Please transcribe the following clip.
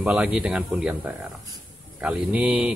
Jumpa lagi dengan Pundi MTR. Kali ini